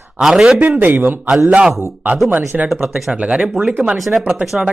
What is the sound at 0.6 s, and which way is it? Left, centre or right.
Speech, right.